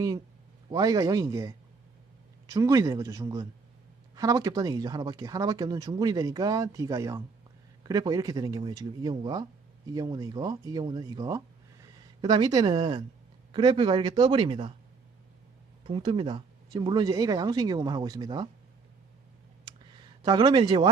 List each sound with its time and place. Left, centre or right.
0.7 s speech: centre
15.8 s speech: right
19.6 s clicking: centre